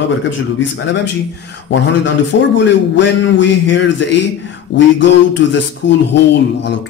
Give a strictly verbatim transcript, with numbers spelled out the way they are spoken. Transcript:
ما بركبش الاتوبيس يبقى أنا بمشي. مية وأربعة بيقول when we hear the إيه we go to the school hall على طول.